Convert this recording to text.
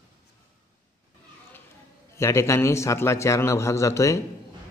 या ठिकाणी 7ला 4न भाग जातोय.